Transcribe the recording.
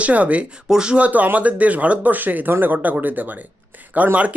হবে, পরশু হয়তো আমাদের দেশ ভারতবর্ষে এই ধরনের ঘটনা ঘটে যেতে পারে। কারণ মার্কিন।